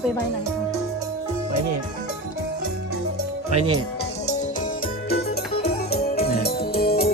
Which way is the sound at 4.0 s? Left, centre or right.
Left.